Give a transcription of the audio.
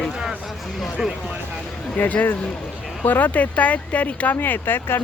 याच्या परत येत आहेत त्या रिकाम्या येत आहेत, कारण.